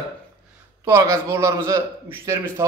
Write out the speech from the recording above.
Doğalgaz borularımızı müşterimiz